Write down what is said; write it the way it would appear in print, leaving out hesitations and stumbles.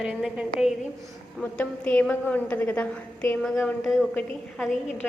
ఎందుకంటే ఇది మొత్తం తేమగా ఉంటుంది కదా, తేమగా ఉంటుంది ఒకటి, అది డ్రై.